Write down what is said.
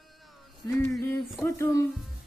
Lille Futum.